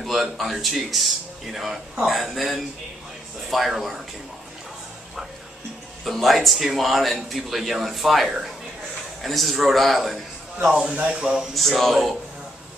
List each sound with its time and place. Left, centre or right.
0.0 s speech: centre
6.0 s speech: centre
10.6 s speech: right
11.3 s speech: centre